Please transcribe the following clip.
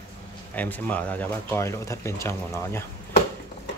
Em sẽ mở ra cho bác coi lỗ thất bên trong của nó nhé.